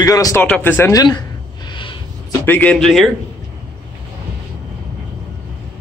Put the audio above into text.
We're gonna start up this engine. It's a big engine here.